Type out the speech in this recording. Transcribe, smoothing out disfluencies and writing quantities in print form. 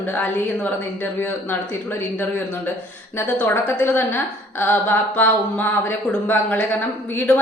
അലി എന്ന് പറയുന്ന ഇന്റർവ്യൂ നടത്തിയിട്ടുള്ള ഒരു ഇന്റർവ്യൂ വരുന്നുണ്ട്. അതിനകത്ത് തുടക്കത്തിൽ തന്നെ ബാപ്പ, ഉമ്മ, അവരെ കുടുംബാംഗങ്ങളെ, കാരണം വീട്.